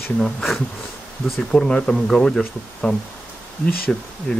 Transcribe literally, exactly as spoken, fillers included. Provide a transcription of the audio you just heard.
До сих пор на этом огороде что-то там ищет или.